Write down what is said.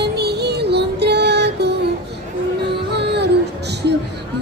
Milom dragom u naručju.